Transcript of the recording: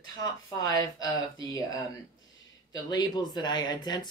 Top 5 of the labels that I identified.